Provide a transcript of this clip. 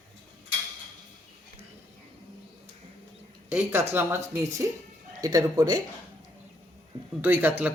এই কাতলা মাছ নিয়েছি, এটার উপরে দই কাতলা।